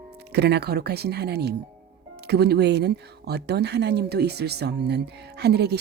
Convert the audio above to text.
그러나 거룩하신 하나님, 그분 외에는 어떤 하나님도 있을 수 없는 하늘에 계신